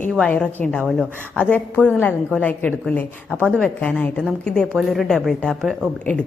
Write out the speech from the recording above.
ഈ വയറൊക്കെ ഉണ്ടാവുമല്ലോ, അത് എപ്പോഴും ഇങ്ങനെ അലങ്കോലാക്കി എടുക്കില്ലേ. അപ്പോൾ അത് വെക്കാനായിട്ട് നമുക്ക് ഇതേപോലെ ഒരു ഡബിൾ ടാപ്പ് എടുക്കാം.